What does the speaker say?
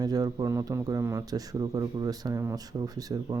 যাওয়ার পর নতুন করে মাছ চাষ শুরু করার পূর্বে স্থানীয় মৎস্য অফিসের।